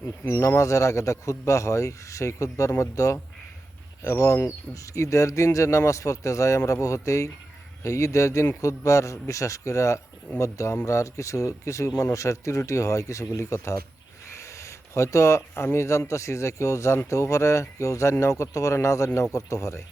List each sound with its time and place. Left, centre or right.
0.3 s a man's voice: left